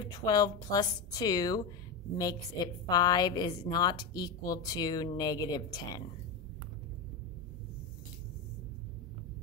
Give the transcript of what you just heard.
12 plus 2 makes it 5 is not equal to negative 10.